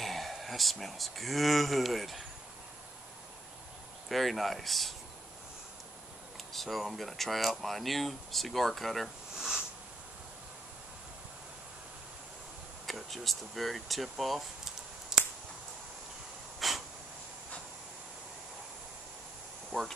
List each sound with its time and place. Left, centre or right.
0.0 s speech: centre
4.1 s speech: centre
6.5 s speech: centre
12.8 s speech: centre
16.5 s a sound: centre
19.7 s speech: right